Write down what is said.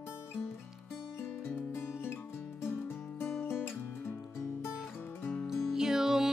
You